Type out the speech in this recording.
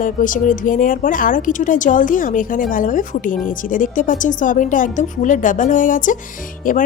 পরিষ্কার করে ধুয়ে নেওয়ার পরে আরও কিছুটা জল দিয়ে আমি এখানে ভালোভাবে ফুটিয়ে নিয়েছি। তো দেখতে পাচ্ছেন সয়াবিনটা একদম ফুলে ডাবল হয়ে গেছে। এবার।